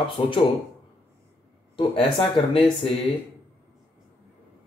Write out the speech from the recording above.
आप सोचो तो ऐसा करने से।